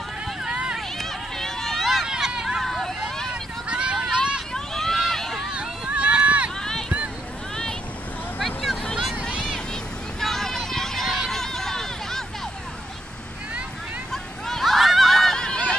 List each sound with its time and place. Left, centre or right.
0.4 s run: centre
0.7 s run: centre
2.0 s hubbub: centre
2.6 s vehicle: centre
3.6 s vehicle: right
4.0 s a sound: centre
4.6 s run: centre
5.5 s run: right
8.4 s vehicle: centre
10.2 s run: centre
14.1 s a sound: centre
15.3 s a sound: centre